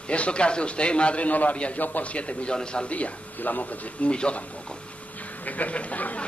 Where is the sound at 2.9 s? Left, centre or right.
Left.